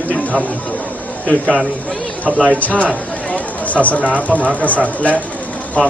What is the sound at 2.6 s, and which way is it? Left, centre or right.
Speech, left.